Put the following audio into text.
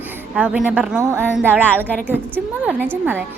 അപ്പോൾ പിന്നെ പറഞ്ഞു എന്താ അവിടെ ആൾക്കാരൊക്കെ ചുമ്മാ പറഞ്ഞ ചുമ്മാതെ.